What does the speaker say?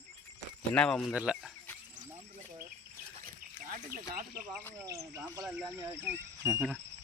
என்ன பாம்புன்னு தெரில. காட்டுக்குள்ள பாம்பெல்லாம் இல்லாமல்.